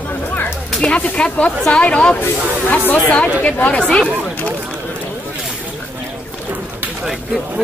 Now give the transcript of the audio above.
We have to cut both sides off. Cut both sides to get water. See?